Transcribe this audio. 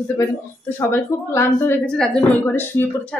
হতে পারি। তো সবাই খুব ক্লান্ত হয়ে গেছে, তার জন্য ওই ঘরে শুয়ে পড়েছে।